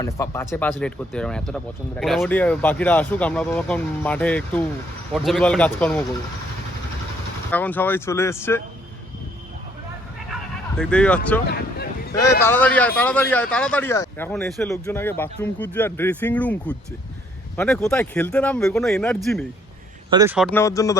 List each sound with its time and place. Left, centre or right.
0.0 s speech: centre
7.5 s speech: centre
10.8 s speech: centre
11.4 s speech: left
12.2 s speech: centre